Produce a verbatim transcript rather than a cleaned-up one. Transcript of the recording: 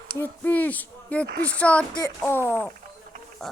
yetmiş, yetmiş saatte o.